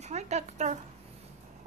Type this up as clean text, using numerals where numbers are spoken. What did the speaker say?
Hi, Dexter.